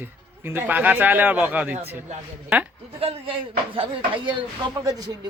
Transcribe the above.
কিন্তু পাখা চাইলে আবার বকা দিচ্ছে। হ্যাঁ? তুই তো কাল খাইয়ে কম্বল কাছে শুনলি।